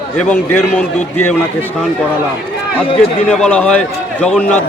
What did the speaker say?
এবং 1.5 মণ দুধ দিয়ে ওনাকে স্নান করালাম। আজকের দিনে বলা হয় জগন্নাথ।